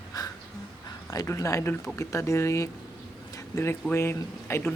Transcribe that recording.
Idol na idol po kita, Direk. Direk Wayne. Idol.